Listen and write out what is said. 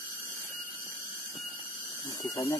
Sisanya.